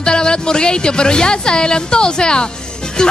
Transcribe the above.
A Brad Murgueitio, pero ya se adelantó, o sea, tú.